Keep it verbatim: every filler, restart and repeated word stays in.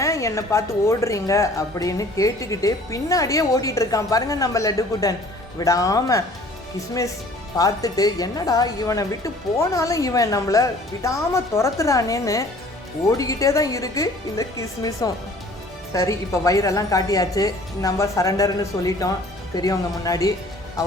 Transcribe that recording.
என்னை பார்த்து ஓடுறீங்க அப்படின்னு கேட்டுக்கிட்டே பின்னாடியே ஓடிட்டு இருக்கான் பாருங்க நம்ம லட்டுக்குட்டன் விடாம. கிஸ்மிஸ் பார்த்துட்டு என்னடா இவனை விட்டு போனாலும் இவன் நம்மளை விடாம துரத்துறானேன்னு ஓடிக்கிட்டே தான் இருக்கு இந்த கிஸ்மிஸும். சரி, இப்போ வயிறெல்லாம் காட்டியாச்சு, நம்ம சரண்டர்னு சொல்லிட்டோம் பெரியவங்க முன்னாடி.